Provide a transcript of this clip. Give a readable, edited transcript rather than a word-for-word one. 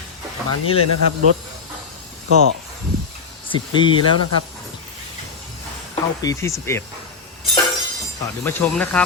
ประมาณนี้เลยนะครับ รถ ก็ 10 ปีแล้วนะครับ เข้าปีที่ 11เดี๋ยวมาชมนะครับ